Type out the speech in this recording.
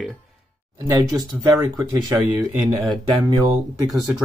And now just to very quickly show you in a Demul, because the